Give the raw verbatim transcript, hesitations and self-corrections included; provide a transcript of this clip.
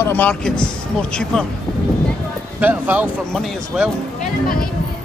Markets more cheaper, better value for money as well.